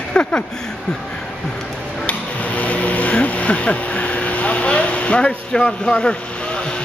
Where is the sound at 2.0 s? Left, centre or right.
Left.